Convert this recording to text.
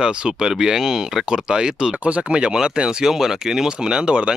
Súper bien recortaditos. Una cosa que me llamó la atención, bueno, aquí venimos caminando, ¿verdad?